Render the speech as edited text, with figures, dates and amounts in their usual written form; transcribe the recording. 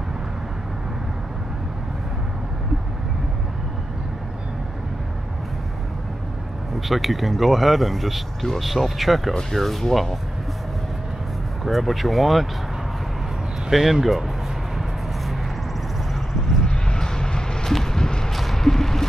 Looks like you can go ahead and just do a self-checkout here as well. Grab what you want, pay and go.